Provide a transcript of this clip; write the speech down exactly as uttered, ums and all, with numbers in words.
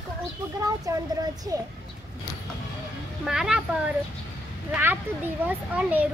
ઉપગ્રહ ચંદ્ર છે. મારા પર રાત દિવસ અને.